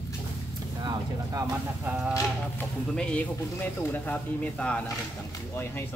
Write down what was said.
เก้าเชือกละ9 มัดนะครับขอบคุณคุณแม่เอขอบคุณคุณแม่ตู่นะครับที่เมตตานะผมสั่งซื้ออ้อยให้